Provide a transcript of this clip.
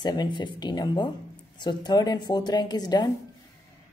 750 number. So third and fourth rank is done.